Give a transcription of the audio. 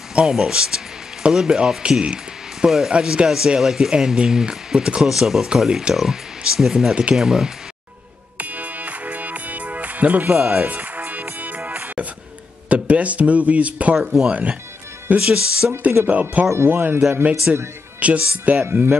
Almost. A little bit off key, but I just gotta say I like the ending with the close-up of Carlito sniffing at the camera. Number 5. The Best Movies Part 1. There's just something about Part 1 that makes it just that